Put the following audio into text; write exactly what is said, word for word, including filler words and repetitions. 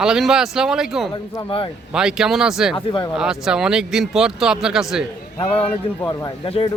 আলামিন ভাই, আসসালামু আলাইকুম। ওয়ালাইকুম সালাম ভাই। ভাই, কেমন আছেন? আছি ভাই, ভালো আছি। আচ্ছা, অনেক দিন পর তো আপনার কাছে। হ্যাঁ ভাই, অনেকদিন পর ভাই, দেশে একটু।